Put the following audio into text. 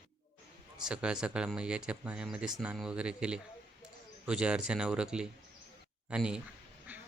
सकाळ सकाळ मैयाच्या पाण्यामध्ये स्नान वगैरे केले, पूजा अर्चना उरकली आणि.